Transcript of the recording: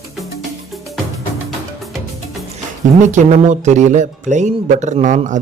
இன்றைக்கி என்னமோ தெரியல, பிளெயின் பட்டர் நான்.